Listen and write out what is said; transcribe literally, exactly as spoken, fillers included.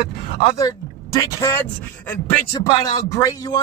Other dickheads and bitch about how great you are.